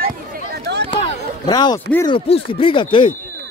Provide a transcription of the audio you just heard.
Bravo, smireno, pusti, briga te, ej.